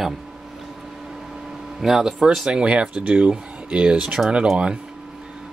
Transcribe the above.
Now the first thing we have to do is turn it on.